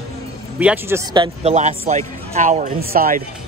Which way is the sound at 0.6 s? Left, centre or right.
Centre.